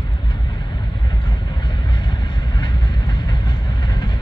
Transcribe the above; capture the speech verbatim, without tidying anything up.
(no speech)